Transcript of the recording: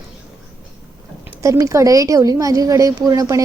तर मी कढई ठेवली, माझी कढई पूर्णपणे.